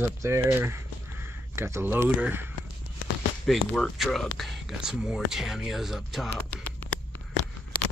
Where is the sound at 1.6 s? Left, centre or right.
Right.